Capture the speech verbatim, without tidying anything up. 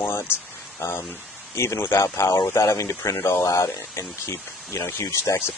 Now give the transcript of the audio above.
Want, um, even without power, without having to print it all out and keep, you know, huge stacks of